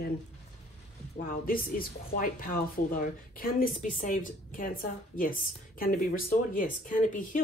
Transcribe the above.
Wow, this is quite powerful though. Can this be saved, Cancer? Yes. Can it be restored? Yes. Can it be healed?